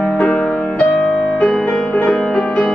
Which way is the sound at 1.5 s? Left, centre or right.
Centre.